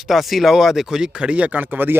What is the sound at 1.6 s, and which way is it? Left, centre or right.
Speech, right.